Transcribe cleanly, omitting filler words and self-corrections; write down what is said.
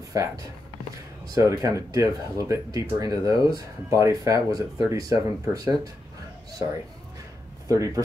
Fat. So to kind of dive a little bit deeper into those, body fat was at 37%. Sorry, 30%.